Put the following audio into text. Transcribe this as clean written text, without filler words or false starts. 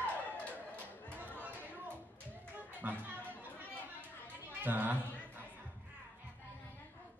มา จ๋า